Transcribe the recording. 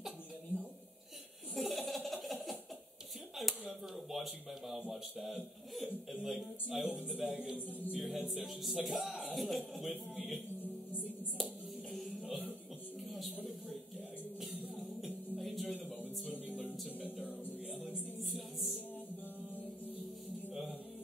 Need any help? I remember watching my mom watch that, and like I opened the bag and your head's there. She's like, ah, like with me. Oh gosh, what a great gag. I enjoy the moments when we learn to bend our own reality. Yes.